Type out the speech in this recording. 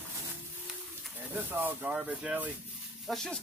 And this all garbage, Ellie. Let's just